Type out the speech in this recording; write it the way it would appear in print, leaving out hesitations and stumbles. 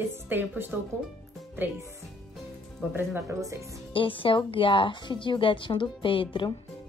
Esse tempo estou com 3. Vou apresentar pra vocês. Esse é o Garfield, o gatinho do Pedro.